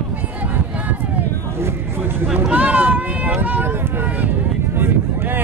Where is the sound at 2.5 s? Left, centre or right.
Right.